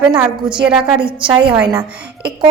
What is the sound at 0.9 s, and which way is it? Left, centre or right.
Speech, right.